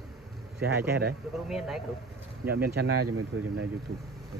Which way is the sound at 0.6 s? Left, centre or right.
Right.